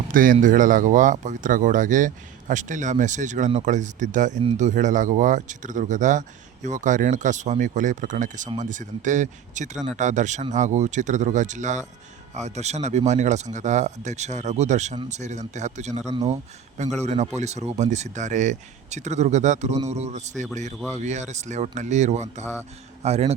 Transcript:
ಎಂದು ಹೇಳಲಾಗುವ ಪವಿತ್ರ ಗೌಡಗೆ ಅಶ್ಲೀಲ ಮೆಸೇಜ್ಗಳನ್ನು ಕಳುಹಿಸುತ್ತಿದ್ದ ಎಂದು ಹೇಳಲಾಗುವ ಚಿತ್ರದುರ್ಗದ ಯುವಕ ರೇಣುಕಾಸ್ವಾಮಿ ಕೊಲೆ ಪ್ರಕರಣಕ್ಕೆ ಸಂಬಂಧಿಸಿದಂತೆ ಚಿತ್ರನಟ ದರ್ಶನ್ ಹಾಗೂ ಚಿತ್ರದುರ್ಗ ಜಿಲ್ಲಾ ದರ್ಶನ್ ಅಭಿಮಾನಿಗಳ ಸಂಘದ ಅಧ್ಯಕ್ಷ ರಘು ದರ್ಶನ್ ಸೇರಿದಂತೆ 10 ಜನರನ್ನು ಬೆಂಗಳೂರಿನ ಪೊಲೀಸರು ಬಂಧಿಸಿದ್ದಾರೆ. ಚಿತ್ರದುರ್ಗದ ತುರುನೂರು ರಸ್ತೆಯ ಬಳಿ ಇರುವ VRS ಲೇಔಟ್ನಲ್ಲಿ ಇರುವಂತಹ ರೇಣುಕಾ.